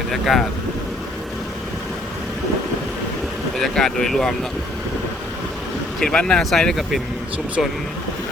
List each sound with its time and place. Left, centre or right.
0.1 s speech: centre
3.6 s speech: centre
6.0 s speech: centre